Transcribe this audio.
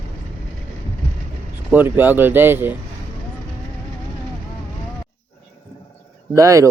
Scorpio આગળ જાય છે. ડાયરો.